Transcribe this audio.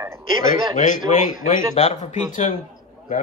Even then, wait. Battle for P2.